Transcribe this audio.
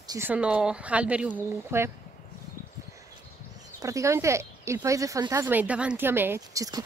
Ci sono alberi ovunque. Praticamente il paese fantasma è davanti a me, c'è scritto.